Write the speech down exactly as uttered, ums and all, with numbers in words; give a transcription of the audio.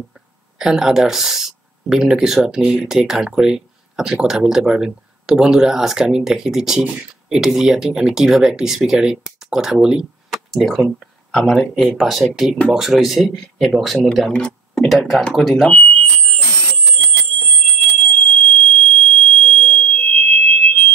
And others বিভিন্ন কিছু আপনি এতে কানেক্ট করে আপনি কথা বলতে পারবেন। তো বন্ধুরা, আজকে আমি দেখিয়ে দিচ্ছি এটি দিয়ে আপনি আমি কিভাবে একটি স্পিকারে কথা বলি। দেখুন, আমার এই পাশে একটি বক্স রয়েছে, এই বক্সের মধ্যে আমি এটা কাট করে দিলাম।